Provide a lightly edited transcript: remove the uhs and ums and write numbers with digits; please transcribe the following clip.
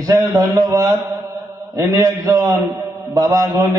বিশেষ ধন্যবাদ। ইনি একজন বাবা।